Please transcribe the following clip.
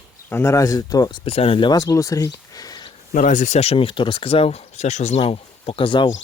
А наразі то спеціально для вас було, Сергій. Наразі все, що міг, то розказав, все, що знав, показав.